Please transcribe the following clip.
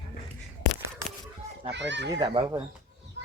આપણે જઈએ ધાબા ઉપર.